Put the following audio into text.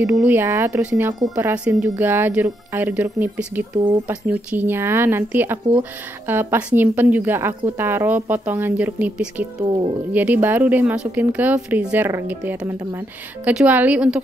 Dulu ya. Terus ini aku perasin juga air jeruk nipis gitu pas nyucinya. Nanti aku pas nyimpen juga aku taruh potongan jeruk nipis gitu. Jadi baru deh masukin ke freezer gitu ya teman-teman. Kecuali untuk